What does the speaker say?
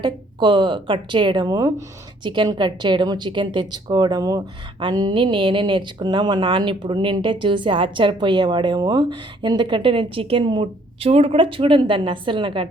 అంటే కట్ చేయడము, chicken cut చేయడము, చికెన్ తెచ్చుకోవడము అన్నీ నేనే నేర్చుకున్నా. మా నాన్న ఇప్పుడు ఉండింటే చూసి ఆశ్చర్యపోయేవాడేమో. ఎందుకంటే నేను చికెన్ చూడు కూడా చూడను దాన్ని అస్సలు. నాకు.